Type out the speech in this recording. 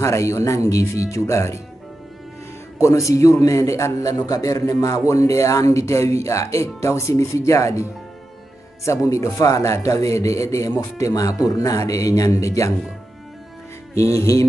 Haray o nangii fii cuɗaari. Kono si yurmeende Alla no ka ɓernde maa wonde a annditay wi'aa, "E, taw si mi fijaali? Sabu miɗo faalaa taweede e ɗee mofte maa ɓurnaaɗe e ɲande janngo." Hiihi.